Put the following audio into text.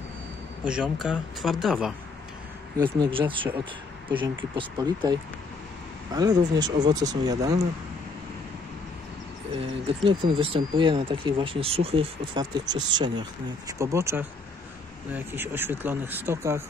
Poziomka twardawa. Gatunek rzadszy od poziomki pospolitej, ale również owoce są jadalne. Gatunek ten występuje na takich właśnie suchych, otwartych przestrzeniach, na jakichś poboczach, na jakichś oświetlonych stokach.